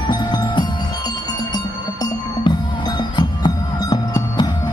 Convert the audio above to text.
(no speech)